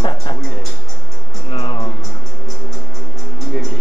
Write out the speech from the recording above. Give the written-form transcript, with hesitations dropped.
好嘢。哦。